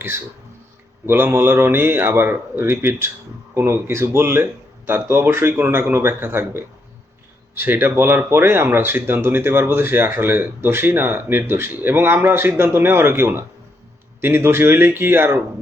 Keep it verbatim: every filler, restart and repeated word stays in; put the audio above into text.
কিছু। গোলাম মাওলা রনি আবার রিপিট কোনো কিছু বললে তার তো অবশ্যই কোনো না কোনো ব্যাখ্যা থাকবে। সেইটা বলার পরে আমরা সিদ্ধান্ত নিতে পারবো যে সে আসলে দোষী না নির্দোষী। এবং আমরা সিদ্ধান্ত নেওয়ারও কেউ না। তিনি দোষী হইলেই কি আর।